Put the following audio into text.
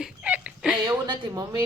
એવું નથી મમ્મી.